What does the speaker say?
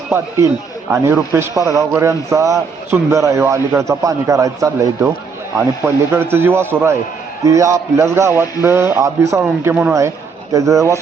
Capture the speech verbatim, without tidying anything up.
पाटील आणि रुपेश पारगावकर यांचा सुंदर आहे ह्यो. अलीकडचा पाणी करायचा चाललाय तो. आणि पलीकडचं जी वासुर आहे ती आपल्याच गावातलं आबी साळुंके म्हणून आहे, त्याचं वास.